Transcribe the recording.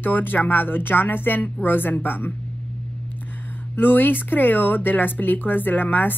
Llamado Jonathan Rosenbaum. Luis creó de las películas de la más